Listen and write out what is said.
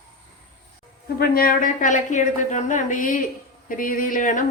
അപ്പം ഞാൻ ഇവിടെ കലക്കിയെടുത്തിട്ടുണ്ട്. ഈ രീതിയിൽ വേണം.